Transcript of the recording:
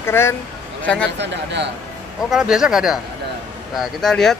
Keren, sangat. Kalau biasa nggak ada. Oh, kalau biasa nggak ada? Nggak ada. Nah, kita lihat.